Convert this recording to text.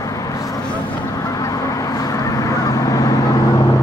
(no speech)